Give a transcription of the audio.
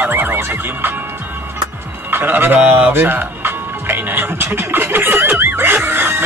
Araw-araw ako sa gym. Pero araw-araw ako sa kainan.